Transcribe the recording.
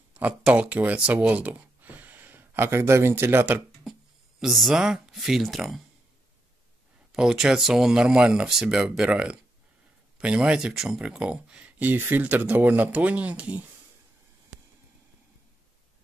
Отталкивается воздух. А когда вентилятор за фильтром, получается, он нормально в себя вбирает. Понимаете, в чем прикол? И фильтр довольно тоненький.